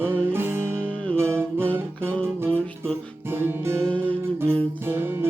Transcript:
Ayıranlar kavuştu, dön gel bir tanem.